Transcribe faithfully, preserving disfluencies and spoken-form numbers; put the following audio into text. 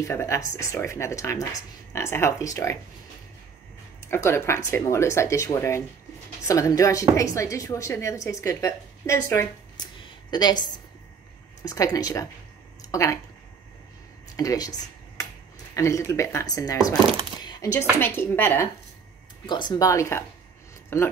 But that's a story for another time. That's, that's a healthy story. I've got to practice a bit more. It looks like dishwater, and some of them do actually taste like dishwasher and the other tastes good, but another story. So this is coconut sugar, organic and delicious. And a little bit that's in there as well. And just to make it even better, I've got some barley cup. I'm not